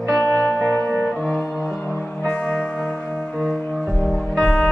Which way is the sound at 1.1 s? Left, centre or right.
Centre.